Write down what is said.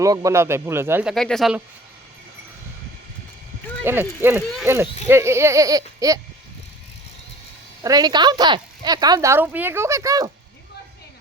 Blog બનાવતા ભૂલે છે. હાલ તો કઈ તે ચાલુ. એલે એલે એલે એ એ એ એ એ એ, અરે એની કામ થાય? એ કામ દારૂ પીએ કેવું કે કામ?